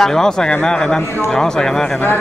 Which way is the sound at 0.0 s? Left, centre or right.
Centre.